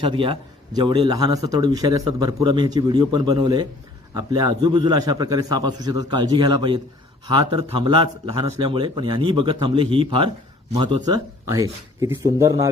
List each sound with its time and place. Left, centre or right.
0.0 s a man's voice: right